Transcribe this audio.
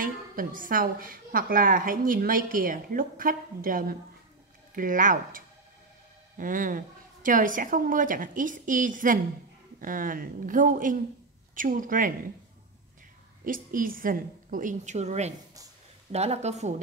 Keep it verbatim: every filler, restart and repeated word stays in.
Tuần sau. Hoặc là hãy nhìn mây kìa, look at the cloud. À, trời sẽ không mưa chẳng hạn, it isn't uh, going to rain. It isn't going to rain. Đó là câu phủ.